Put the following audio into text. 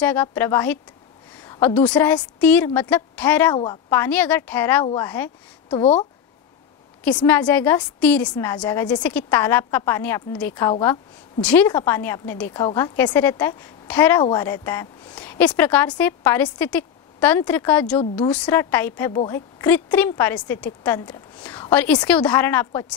जाएगा, प्रवाहित। और दूसरा है स्थिर, मतलब ठहरा हुआ। पानी अगर ठहरा हुआ है तो वो किस में आ जाएगा? स्थिर इसमें आ जाएगा। जैसे कि तालाब का पानी आपने देखा होगा, झील का पानी आपने देखा होगा, कैसे रहता है? ठहरा हुआ रहता है। इस प्रकार से पारिस्थितिक तंत्र का जो दूसरा टाइप है वो है कृत्रिम पारिस्थितिक तंत्र, और इसके उदाहरण आपको अच्छे